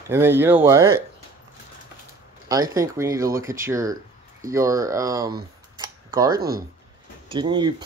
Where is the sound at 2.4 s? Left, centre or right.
Centre.